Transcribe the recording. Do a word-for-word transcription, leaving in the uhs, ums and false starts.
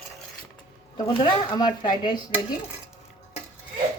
তো বন্ধুরা, আমার fried rice ready.